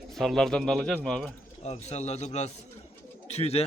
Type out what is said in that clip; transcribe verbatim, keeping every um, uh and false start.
Sarılardan da alacağız mı abi? Abi sarılarda biraz tüy de.